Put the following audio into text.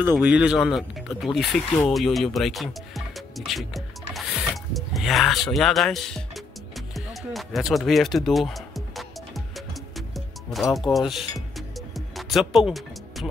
The wheel is on, it will affect your braking. You check. Yeah, so yeah, guys. Okay. That's what we have to do with our cars. Zippo.